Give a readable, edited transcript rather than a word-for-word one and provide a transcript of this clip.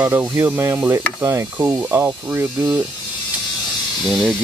Right over here, man, I'm gonna let the thing cool off real good. Then it'll